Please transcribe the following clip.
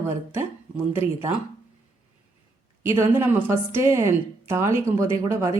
வறுத்த முந்திரி தான். இது வந்து நம்ம ஃபஸ்ட்டே தாளிக்கும் போதே கூட.